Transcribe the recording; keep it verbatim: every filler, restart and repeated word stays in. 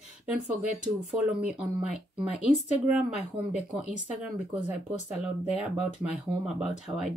Don't forget to follow me on my, my Instagram, my home decor Instagram, because I post a lot there about my home, about how I